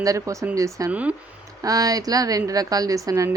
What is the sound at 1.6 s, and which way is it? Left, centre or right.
Speech, right.